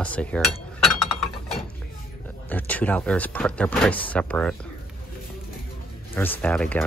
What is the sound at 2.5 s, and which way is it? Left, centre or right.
Speech, centre.